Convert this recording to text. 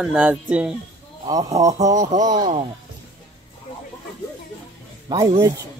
Nothing. Oh, my wish.